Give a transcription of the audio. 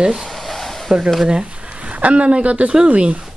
This, put it over there. And then I got this movie.